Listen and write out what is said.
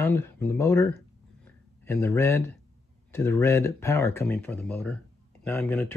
From the motor, and the red to the red power coming from the motor. Now I'm going to